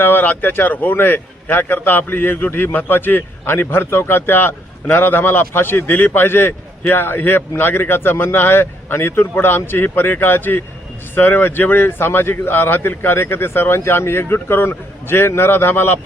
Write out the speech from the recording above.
अत्याचार होऊ नये ह्याकरता आपली एकजूट ही महत्त्वाची आणि भर चौकात त्या नराधमाला फाशी दिली पाहिजे हे नागरिकाचं म्हणणं आहे. आणि इथून पुढं आमची ही पर्यकाळाची सर्व जेवढे सामाजिक राहतील कार्यकर्ते सर्वांची आम्ही एकजूट करून जे नराधमाला.